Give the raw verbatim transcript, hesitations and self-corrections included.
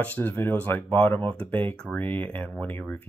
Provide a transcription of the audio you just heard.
Watch his videos like Bottom of the Bakery and when he reviews.